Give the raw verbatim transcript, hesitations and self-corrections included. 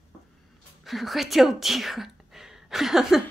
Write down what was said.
Хотел тихо.